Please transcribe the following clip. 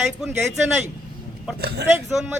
ऐकून घ्यायचं नाही. प्रत्येक झोनमध्ये.